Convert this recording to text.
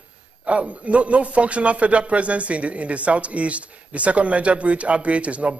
No functional federal presence in the southeast. The second Niger Bridge, albeit, is not